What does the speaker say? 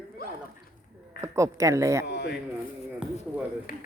ประกบแก่นเลยอ่ะ เป็นเหงื่อทั้งตัวเลย